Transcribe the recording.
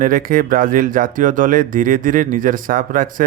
রেখে ব্রাজিল জাতীয় দলে ধীরে ধীরে নিজের ছাপ রাখছেন।